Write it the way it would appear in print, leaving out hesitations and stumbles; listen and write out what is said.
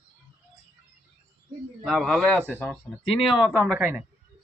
না, ভালোই আছে, সমস্যা না। চিনিও তো আমরা খাই না।